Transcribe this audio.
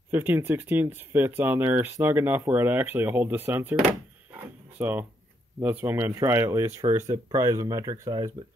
15/16 fits on there snug enough where it actually hold the sensor. So that's what I'm going to try at least first. It probably is a metric size, but.